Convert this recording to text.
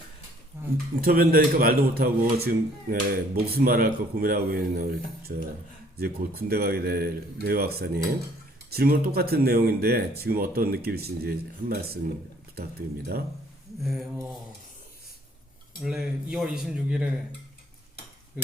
인터뷰한다니까 말도 못하고 지금 예, 무슨 말할까 고민하고 있는 우리 이제 곧 군대 가게 될 레오 학사님, 질문은 똑같은 내용인데 지금 어떤 느낌이신지 한 말씀 부탁드립니다. 네, 원래 2월 26일에.